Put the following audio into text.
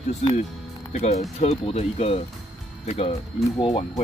就是这个车泊的一个这个营火晚会。